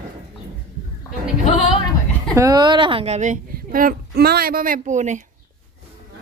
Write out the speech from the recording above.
ตรงนี้ก็เฮ้อนะข่อย เออได้ห่างกันดิมาใหม่บ่แม่ปูนี่